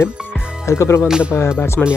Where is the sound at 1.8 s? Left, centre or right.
Centre.